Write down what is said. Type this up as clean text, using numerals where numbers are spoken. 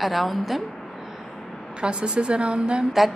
around them, processes around them. That